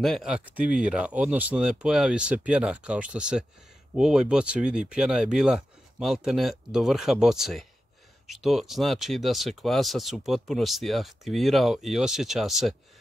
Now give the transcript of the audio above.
Ne aktivira, odnosno ne pojavi se pjena kao što se u ovoj boci vidi. Pjena je bila maltene do vrha boce, što znači da se kvasac u potpunosti aktivirao i osjeća se.